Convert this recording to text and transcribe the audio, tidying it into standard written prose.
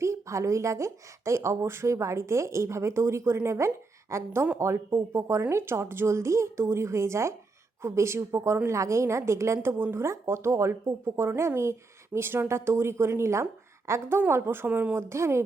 ভালোই লাগে। তাই অবশ্যই বাড়িতে এইভাবে তৈরি করে নেবেন। একদম অল্প উপকরণে চটজলদি তৈরি হয়ে যায়, খুব বেশি উপকরণ লাগেই না। দেখলেন তো বন্ধুরা কত অল্প উপকরণে আমি মিশ্রণটা তৈরি করে নিলাম। একদম অল্প সময়ের মধ্যে আমি।